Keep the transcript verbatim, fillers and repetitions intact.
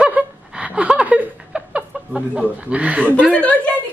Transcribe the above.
Uli duart, uli duart. Po se do jeni.